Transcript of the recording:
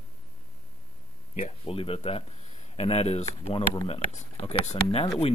Yeah, we'll leave it at that. And that is 1 over minutes. Okay, so now that we